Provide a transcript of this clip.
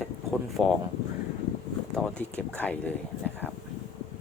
พ่นฟอง ตอนที่เก็บไข่เลยนะครับ